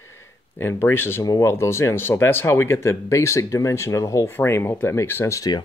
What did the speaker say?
and braces, and we'll weld those in. So that's how we get the basic dimension of the whole frame. I hope that makes sense to you.